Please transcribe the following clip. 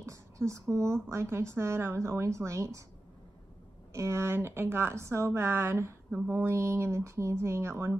To school, like I said, I was always late. And it got so bad, the bullying and the teasing at one